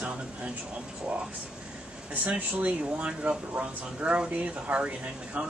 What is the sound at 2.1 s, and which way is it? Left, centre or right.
Speech, right.